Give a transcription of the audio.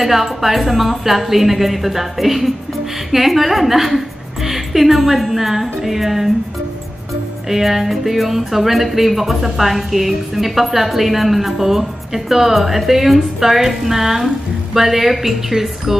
Ako para sa mga flat lay na ganito dati. Ngayon wala na. Tinamad na. Ayan. Ayan, ito yung sobrang nag-crave ako sa pancakes. May pa-flat lay naman ako. Ito yung start ng Baler pictures ko.